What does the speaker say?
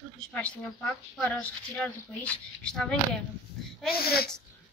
Porque os pais tinham pago para os retirar do país que estava em guerra. Em